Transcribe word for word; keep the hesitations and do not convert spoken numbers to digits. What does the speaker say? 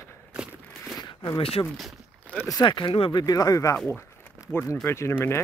And we should, a second, we'll be below that wooden bridge in a minute.